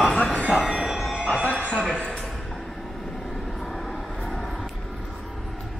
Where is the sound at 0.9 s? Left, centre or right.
Centre.